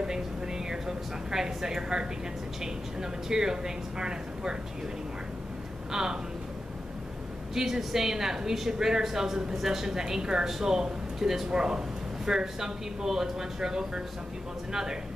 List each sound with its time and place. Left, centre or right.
0.7 s a woman's voice: centre
5.9 s speech: centre
7.5 s speech: centre